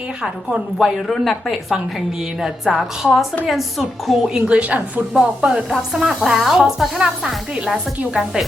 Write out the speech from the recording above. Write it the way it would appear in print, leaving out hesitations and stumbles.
ค่ะทุกคนวัยรุ่นนักเตะฟังทางนี้นะจ๊ะ คอร์สเรียนสุด cool English and Football เปิดรับสมัครแล้ว คอร์สพัฒนาภาษาอังกฤษและ skill การเตะ